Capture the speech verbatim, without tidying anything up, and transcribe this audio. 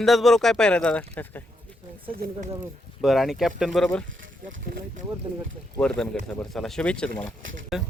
अंदाज बरोबर काय पाहिलं दादा, कसं काय? सज्जनगडचा बैल. बरं, आणि कॅप्टन बरोबर? कॅप्टनला इथला वर्धनगडचा. वर्धनगडचा. बरं, चला, शुभेच्छा तुम्हाला.